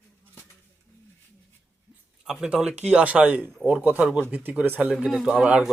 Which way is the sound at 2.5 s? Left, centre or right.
Centre.